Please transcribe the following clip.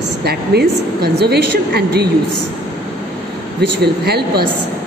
That means conservation and reuse, which will help us.